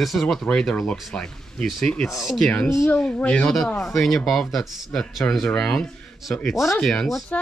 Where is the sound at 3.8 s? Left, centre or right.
Centre.